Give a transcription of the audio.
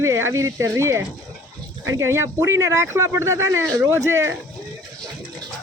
આવી રીતે રીએ, કારણ કે અહીંયા પૂરીને રાખવા પડતા હતા ને રોજે.